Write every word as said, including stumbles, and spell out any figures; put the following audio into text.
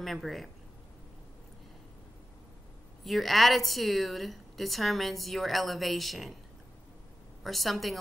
Remember it. Your attitude determines your elevation, or something.